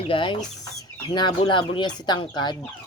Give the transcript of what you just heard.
Guys, hinabol-habol niya si Tangkad.